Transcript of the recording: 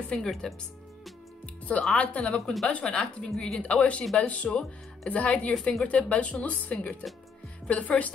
Fingertips. So عادة لما بدكم تبلشوا an active ingredient، أول شيء بلشوا، إذا هيدي your fingertip، بلشوا نص fingertip for the first.